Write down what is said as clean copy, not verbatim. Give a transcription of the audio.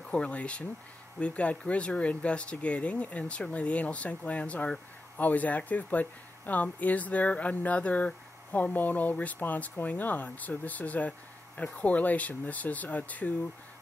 Correlation. We've got Grizzer investigating, and certainly the anal scent glands are always active, but is there another hormonal response going on? So this is a correlation. This is two